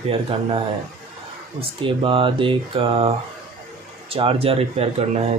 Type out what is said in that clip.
Repair करना है। उसके बाद एक चार्जर रिपेयर करना है।